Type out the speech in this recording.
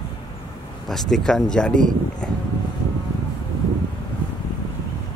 Pastikan jadi.